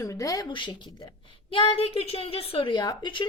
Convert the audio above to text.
De bu şekilde. Geldik üçüncü soruya. Üçüncü